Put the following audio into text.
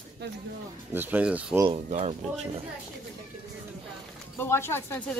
Let's go. This place is full of garbage, man. This is actually ridiculous. But watch how expensive.